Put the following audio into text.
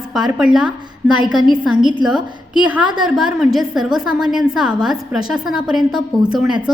पार पडला. नाईकांनी सांगितलं की हा दरबार म्हणजे सर्वसामान्यांचा आवाज प्रशासनापर्यंत पोहोचवण्याचं.